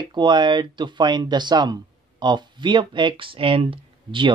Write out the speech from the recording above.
Required to find the sum of v of x and g.